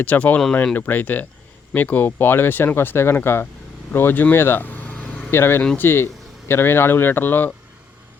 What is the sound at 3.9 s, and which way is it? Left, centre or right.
Vehicle, left.